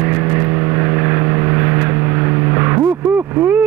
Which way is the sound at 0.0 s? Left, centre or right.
Right.